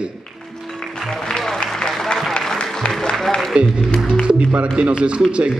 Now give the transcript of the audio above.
Y para quien nos escucha en